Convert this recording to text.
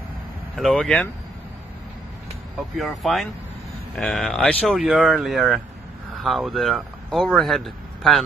Hello again. Hope you're fine. I showed you earlier how the overhead pan.